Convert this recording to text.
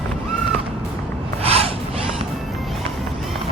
(no speech)